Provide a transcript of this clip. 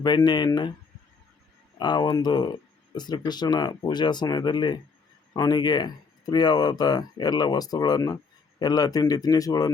ಬೆಣ್ಣೆಯನ್ನು ಆ ಒಂದು ಶ್ರೀಕೃಷ್ಣನ ಪೂಜಾ ಸಮಯದಲ್ಲಿ ಅವನಿಗೆ ಪ್ರಿಯವಾದ ಎಲ್ಲ ವಸ್ತುಗಳನ್ನು, ಎಲ್ಲ ತಿಂಡಿ ತಿನಿಸುಗಳನ್ನು.